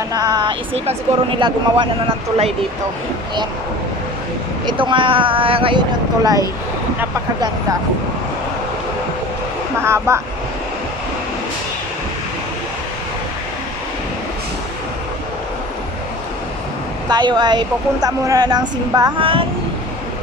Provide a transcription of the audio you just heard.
Na isipan siguro nila gumawa na ng tulay dito. Ayan. Ito nga ngayon yung tulay. Napakaganda. Mahaba. Tayo ay pupunta muna ng simbahan.